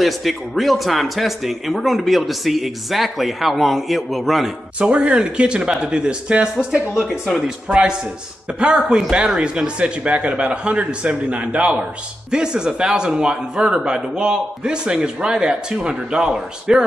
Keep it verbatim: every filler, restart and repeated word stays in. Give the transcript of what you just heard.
Realistic real-time testing, and we're going to be able to see exactly how long it will run it. So we're here in the kitchen about to do this test. Let's take a look at some of these prices. The PowerQueen battery is going to set you back at about a hundred seventy-nine dollars. This is a thousand watt inverter by DeWalt. This thing is right at two hundred dollars. There are